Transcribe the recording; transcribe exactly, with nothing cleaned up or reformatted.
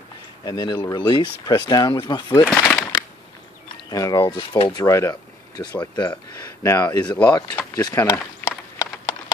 And then it'll release, press down with my foot, and it all just folds right up, just like that. Now, is it locked? Just kinda